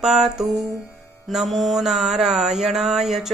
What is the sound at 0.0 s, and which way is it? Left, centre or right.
Mantra, centre.